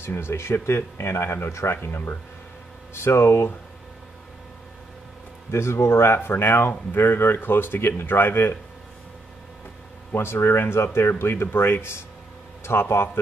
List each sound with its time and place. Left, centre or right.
0.0 s speech: left
5.5 s speech: left
10.1 s speech: left